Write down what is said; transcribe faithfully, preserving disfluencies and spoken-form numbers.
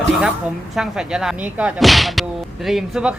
สดีครับผมช่างแฟดยะลานี้ก็จะพามาดู Dream Super.